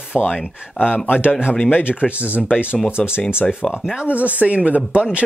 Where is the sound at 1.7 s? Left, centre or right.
Left.